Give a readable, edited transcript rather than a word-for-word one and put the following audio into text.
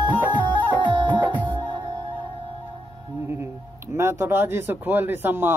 मैं तो राजी सु खोल रही सम्मा।